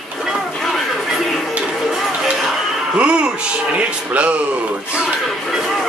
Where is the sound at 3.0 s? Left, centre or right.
Right.